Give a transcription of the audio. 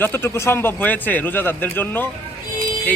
যতটুকু সম্ভব হয়েছে রোজাদারদের জন্য এই।